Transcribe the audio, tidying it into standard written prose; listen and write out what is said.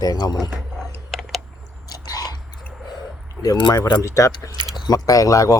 แตงเฮามื้อนี้ เดี๋ยวมื้อใหม่พ่อดำสิจัด หมากแตงหลายกว่า